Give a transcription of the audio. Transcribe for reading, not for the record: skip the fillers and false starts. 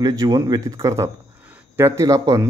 जीवन व्यतीत करतात. त्यातील आपण.